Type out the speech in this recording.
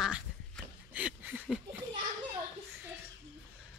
Ty si na mě velký štěstí.